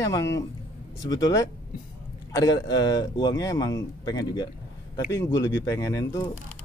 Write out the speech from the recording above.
Emang sebetulnya ada uangnya emang pengen juga. Tapi yang gue lebih pengenin tuh.